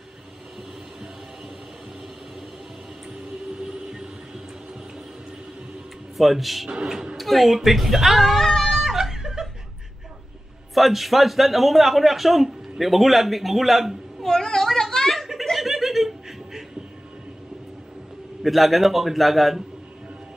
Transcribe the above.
Fudge. Putik. Ah! Fudge, fudge. Dan, amo man akon reaksyon. Di magulag, di magulag. Wala na, wala ka. Gadlagan ako, gadlagan.